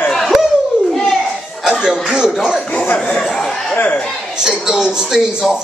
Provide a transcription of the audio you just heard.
Woo! That felt good, don't it? Shake those things off.